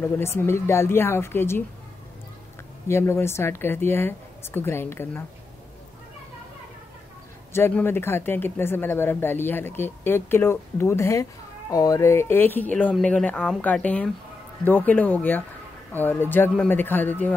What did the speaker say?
लोगों ने इसमें मिल्क डाल दिया ½ kg। ये हम लोगों ने स्टार्ट कर दिया है इसको ग्राइंड करना। जग में मैं दिखाते हैं कितने से मैंने बर्फ़ डाली है। हालांकि 1 किलो दूध है और 1 ही किलो हमने आम काटे हैं, 2 किलो हो गया। और जग में मैं दिखा देती हूँ।